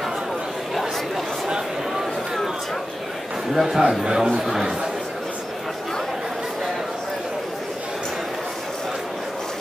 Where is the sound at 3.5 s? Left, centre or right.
Centre.